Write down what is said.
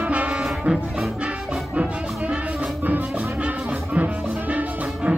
(no speech)